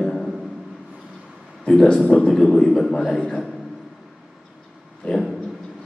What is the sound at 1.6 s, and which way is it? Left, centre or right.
A man's voice, centre.